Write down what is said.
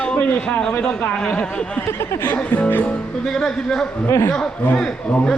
ไม่มีค่าก็ไม่ต้องการเลย ตรงนี้ก็ได้กินแล้วเดี๋ยวนี่ ลอง